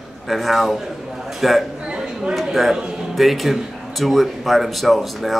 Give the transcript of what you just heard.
And how that they can do it by themselves, and